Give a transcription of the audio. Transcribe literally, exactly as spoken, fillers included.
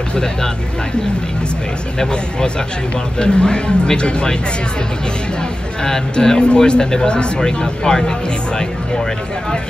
Would have done like in, in this space, and that was, was actually one of the major points since the beginning. And uh, of course, then there was a historical part that came like more and